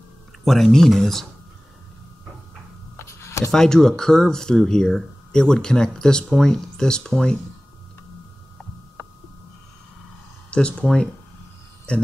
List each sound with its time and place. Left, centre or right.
0.5 s speech: centre
3.0 s a sound: left
3.5 s speech: centre
10.5 s speech: centre